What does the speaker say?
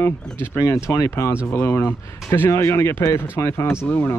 Just bring in 20 pounds of aluminum, because you know you're gonna get paid for 20 pounds of aluminum.